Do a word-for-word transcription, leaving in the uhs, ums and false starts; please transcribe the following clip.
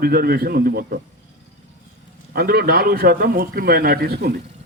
Reservation ఉంది మొత్తం. అందులో నాలుగు శాతం ముస్లిం మైనార్టీస్కి ఉంది.